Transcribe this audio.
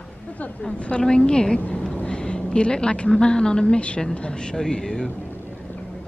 I'm following you. You look like a man on a mission. I want to show you.